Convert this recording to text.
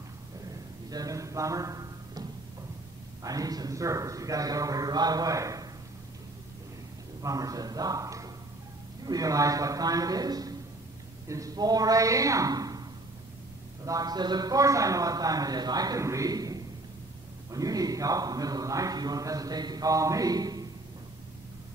He said, "Mr. Plumber, I need some service. You got to get over here right away." The plumber said, "Doc, you realize what time it is? It's 4 a.m. The doc says, "Of course I know what time it is. I can read. When you need help in the middle of the night, you don't hesitate to call me."